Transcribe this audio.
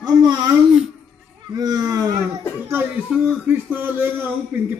Aman, Pakai Jesu Christa lenga hung pen.